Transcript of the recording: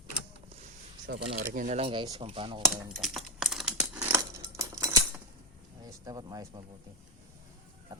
So panoorin nyo na lang guys kung paano ko gawin to. Ayos, dapat maayos mabuti. At